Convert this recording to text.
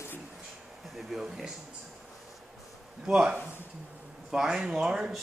Maybe okay. But by and large,